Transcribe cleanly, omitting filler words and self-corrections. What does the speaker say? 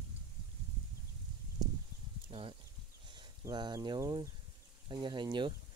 Đấy. Và nếu anh em hãy nhớ.